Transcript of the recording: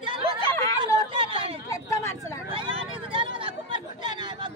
పెద్ద మనుషులు.